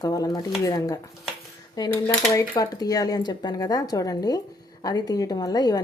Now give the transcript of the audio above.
కోవాలన్నమాట ఈ విధంగా. నేను ఇందాక వైట్ పార్ట్ తీయాలి అని చెప్పాను కదా, చూడండి అది తీయటం వల్ల ఇవన్నీ.